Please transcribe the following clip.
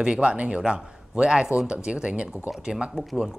Bởi vì các bạn nên hiểu rằng với iPhone thậm chí có thể nhận cuộc gọi trên MacBook luôn.